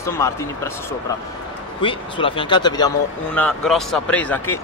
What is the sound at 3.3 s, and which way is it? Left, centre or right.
A man's voice, centre.